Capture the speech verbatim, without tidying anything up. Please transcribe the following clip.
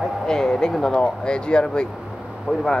はい、えー、レグノの、えー、ジーアールブイホイールバランス。